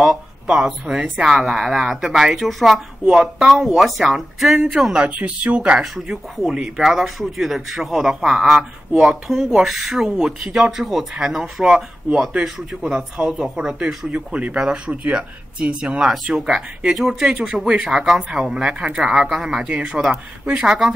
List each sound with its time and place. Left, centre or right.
0.0 s speech: centre
4.9 s speech: right
14.1 s speech: right; by 20.9 s centre